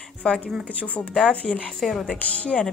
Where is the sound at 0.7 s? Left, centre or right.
Left.